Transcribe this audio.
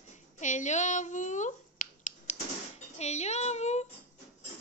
Hello Abu, hello Abu.